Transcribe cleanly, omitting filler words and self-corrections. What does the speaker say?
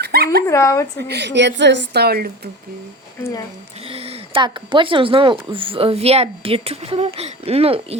Мені нравится. Я це ставлю тобі. Ні. Так, потім знову в Via Beautiful. Ну,